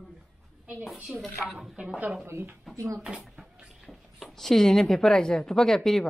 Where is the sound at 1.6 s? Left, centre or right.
Centre.